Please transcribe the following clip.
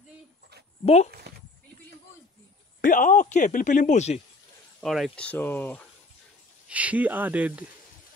Bo? Okay, pilipili mbuzi. All right, so she added.